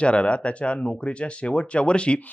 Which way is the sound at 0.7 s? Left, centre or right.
Left.